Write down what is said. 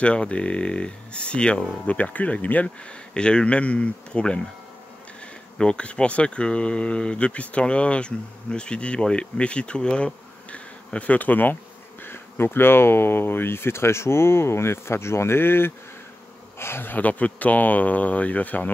Des cires d'opercule avec du miel, et j'ai eu le même problème. Donc c'est pour ça que depuis ce temps-là, je me suis dit, bon allez, méfie-toi, fais autrement. Donc là, il fait très chaud, on est fin de journée, dans peu de temps, il va faire noir.